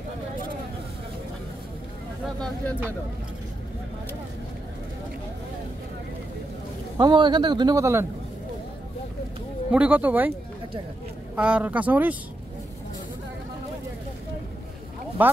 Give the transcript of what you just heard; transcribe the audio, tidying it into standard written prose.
মামু এখান থেকে ধন্যবাদ আলেন। মুড়ি কত ভাই? আর কাঁচামরিচ?